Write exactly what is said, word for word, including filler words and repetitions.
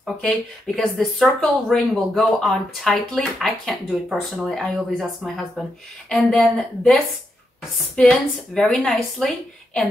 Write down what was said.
Okay, because the circle ring will go on tightly. I can't do it personally. I always ask my husband. And then this spins very nicely, and